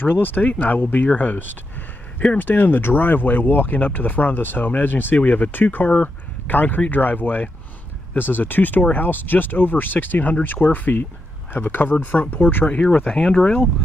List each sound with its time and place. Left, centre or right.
0.0 s speech: left
11.9 s speech: left
13.1 s speech: centre